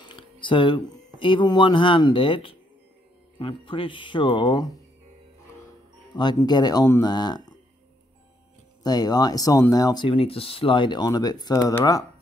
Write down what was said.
So even one-handed, I'm pretty sure I can get it on there. There you are, it's on there. Obviously we need to slide it on a bit further up.